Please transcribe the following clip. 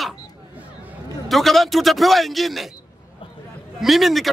Tukadhani tutapewa ingine. Mimi nika.